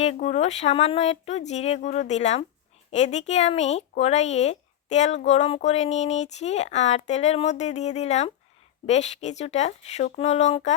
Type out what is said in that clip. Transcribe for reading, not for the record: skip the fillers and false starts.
গুঁড়ো, সামান্য একটু জিরে গুঁড়ো দিলাম। এদিকে আমি কড়াইয়ে তেল গরম করে নিয়ে নিয়েছি, আর তেলের মধ্যে দিয়ে দিলাম বেশ কিছুটা শুকনো লঙ্কা।